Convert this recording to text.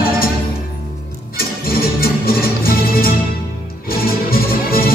(no speech)